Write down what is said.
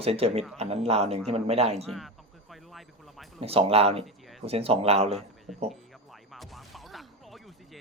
เซนเจอ mid อันนั้นราวหนึ่งที่มันไม่ได้จริง ต้องค่อยๆไล่ไปคนละไม้คนละ ๆในสองราวนี่ฟูเซนสองราวเลยพวก ครับไหลมาวางเป๋าดักรออยู่ CJ.